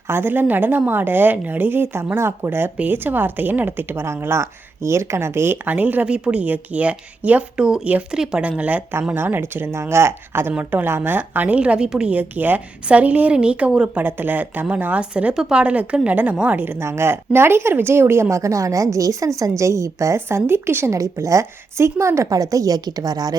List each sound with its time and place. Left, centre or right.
0.1 s speech: right
5.6 s a woman's voice: right
6.1 s a woman's voice: centre
9.1 s speech: right
10.6 s a woman's voice: right
10.8 s speech: right
11.2 s a woman's voice: right
12.1 s a woman's voice: right
14.0 s a woman's voice: right
16.7 s speech: right
19.4 s a woman's voice: right
20.1 s speech: right
20.9 s a woman's voice: right
22.3 s a woman's voice: right